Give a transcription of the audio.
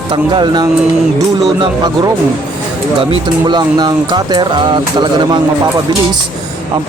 Tanggal ng dulo ng agurong. Gamitin mo lang ng cutter at talaga namang mapapabilis ang